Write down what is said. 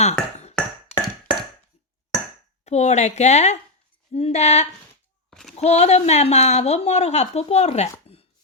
போடக்க இந்த கோதுமை மாவும் ஒரு கப்பு போடுறேன்.